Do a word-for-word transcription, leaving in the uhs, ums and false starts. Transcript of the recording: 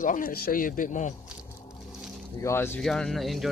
I'm going to show you a bit more. You guys, if you're going to enjoy.